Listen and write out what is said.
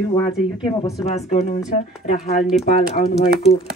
उहाँ चाहिँ युकेमा बसोबास गर्नुहुन्छ र हाल नेपाल आउनुभएको।